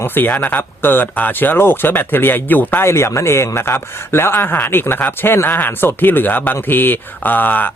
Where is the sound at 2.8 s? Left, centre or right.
Left.